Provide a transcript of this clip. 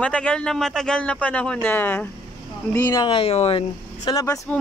Matagal na matagal na panahon na. Hindi na ngayon. Sa labas po.